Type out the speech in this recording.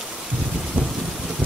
(no speech)